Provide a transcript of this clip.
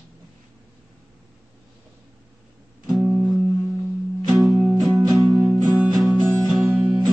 (no speech)